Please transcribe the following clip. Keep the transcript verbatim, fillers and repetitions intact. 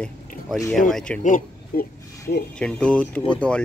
और ये हमारे चिंटू, चिंटू तो वो तो।